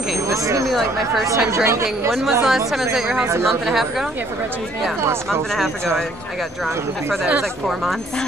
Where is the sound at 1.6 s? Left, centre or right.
Right.